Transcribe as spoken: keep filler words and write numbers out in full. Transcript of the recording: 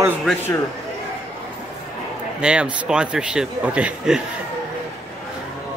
Is richer. Damn, sponsorship. Okay.